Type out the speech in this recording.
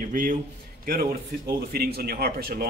Your reel, go to all the fittings on your high pressure line.